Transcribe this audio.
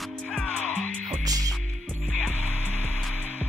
Ouch.